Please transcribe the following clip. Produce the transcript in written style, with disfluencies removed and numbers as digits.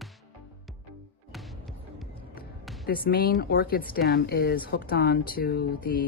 This main orchid stem is hooked on to the